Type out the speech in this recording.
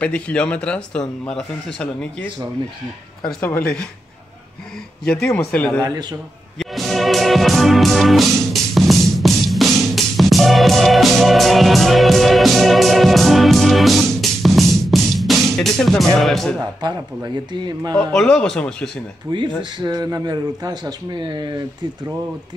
5 χιλιόμετρα στον μαραθώνιο της Θεσσαλονίκης. Θεσσαλονίκης, ναι. Ευχαριστώ πολύ. Γιατί όμως θέλετε; Αλάλισο. Γιατί θέλετε να με βραβεύσετε; Πολλά, πάρα πολλά. Γιατί, Ο λόγος όμως ποιος είναι; Που ήρθες να με ρωτάς, ας πούμε, τι τρώω, τι.